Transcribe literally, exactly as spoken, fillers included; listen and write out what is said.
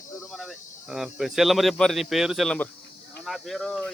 ఆ, cell number చెప్పారు, నీ పేరు, సెల్ నెంబర్. నా పేరు.